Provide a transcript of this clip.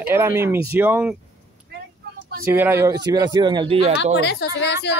Era mi misión si hubiera sido en el día. todo. Por eso, si hubiera sido.